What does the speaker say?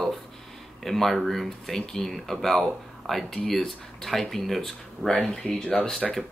In my room thinking about ideas, typing notes, writing pages. I have a stack of